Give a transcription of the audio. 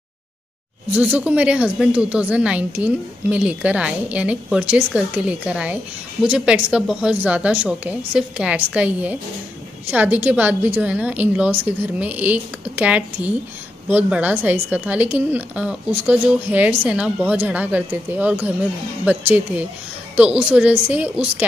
ज़ूज़ू को मेरे हस्बैंड 2019 में लेकर आए, यानी परचेज़ करके लेकर आए। मुझे पेट्स का बहुत ज़्यादा शौक़ है, सिर्फ कैट्स का ही है। शादी के बाद भी जो है ना इन लॉज के घर में एक कैट थी, बहुत बड़ा साइज़ का था, लेकिन उसका जो हेयर्स है ना बहुत झड़ा करते थे और घर में बच्चे थे, तो उस वजह से उस